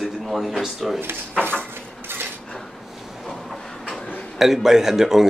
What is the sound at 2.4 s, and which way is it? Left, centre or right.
Dishes, centre.